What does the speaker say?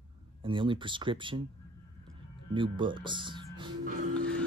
And the only prescription? New books.